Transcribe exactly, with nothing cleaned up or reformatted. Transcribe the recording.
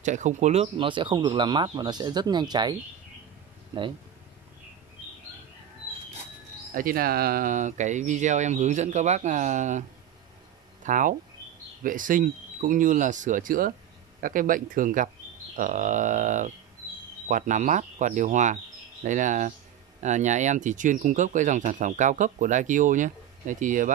Chạy không có nước nó sẽ không được làm mát và nó sẽ rất nhanh cháy. Đấy. Đấy thì là cái video em hướng dẫn các bác à, tháo, vệ sinh cũng như là sửa chữa các cái bệnh thường gặp ở quạt làm mát, quạt điều hòa. Đây là à, nhà em thì chuyên cung cấp cái dòng sản phẩm cao cấp của Daikyo nhé. Đây thì bác.